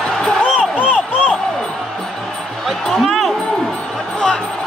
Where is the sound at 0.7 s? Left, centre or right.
Left.